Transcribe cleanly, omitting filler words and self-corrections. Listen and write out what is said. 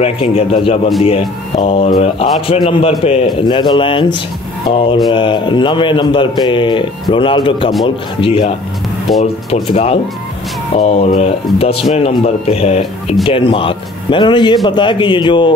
Ranking है, दर्जाबंदी है। और 8वें नंबर पे नेदरलैंड्स और 9वें नंबर पे रोनाल्डो का मुल्क, जी हाँ, पुर्तगाल, और 10वें नंबर पे है डेनमार्क। मैंने उन्हें ये बताया कि ये जो